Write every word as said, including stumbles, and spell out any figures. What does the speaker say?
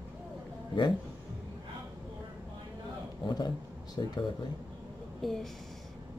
Again? One more time. Say it correctly. Is.